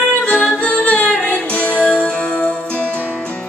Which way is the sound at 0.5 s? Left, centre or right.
Left.